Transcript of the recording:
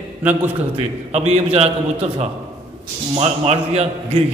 ना कुछ कर सकते। अब ये बेचारा कबूतर था, मार दिया, गिर गया।